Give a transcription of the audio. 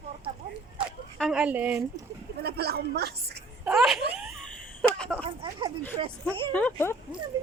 Portable. Ang alin? Wala pala akong mask. I'm having fresh air.